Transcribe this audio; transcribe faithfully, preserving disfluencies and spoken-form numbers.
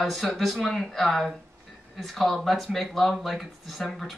Uh, so this one uh, is called Let's Make Love Like It's December.